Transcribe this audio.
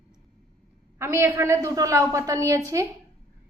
আমি এখানে দুটো লাউ পাতা নিয়েছি।